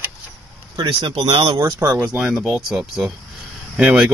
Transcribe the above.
Pretty simple now. The worst part was lining the bolts up. So anyway, go.